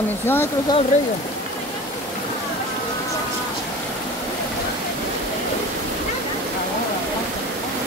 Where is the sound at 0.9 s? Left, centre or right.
Left.